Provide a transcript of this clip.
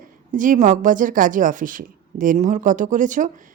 জি, মগবাজার কাজী অফিসে। দেনমোহর কত করেছ?